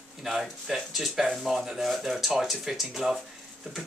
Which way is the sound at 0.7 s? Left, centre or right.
Centre.